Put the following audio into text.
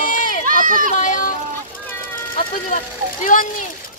아프지 마요. 아프지 마. 지원님.